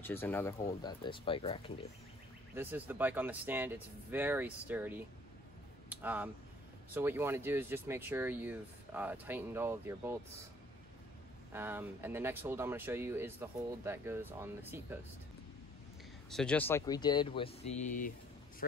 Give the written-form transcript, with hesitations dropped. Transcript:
Which is another hold that this bike rack can do. This is the bike on the stand. It's very sturdy. So what you want to do is just make sure you've tightened all of your bolts. And the next hold I'm going to show you is the hold that goes on the seat post. So just like we did with the